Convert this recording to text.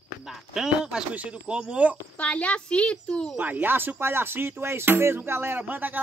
Natan, mais conhecido como Palhacito. Palhaço Palhacito, é isso mesmo, galera. Manda a